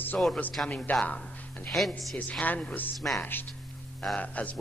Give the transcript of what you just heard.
Sword was coming down, and hence his hand was smashed as